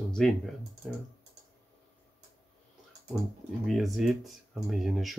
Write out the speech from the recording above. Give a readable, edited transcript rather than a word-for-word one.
Sehen werden. Ja. Und wie ihr seht, haben wir hier eine schöne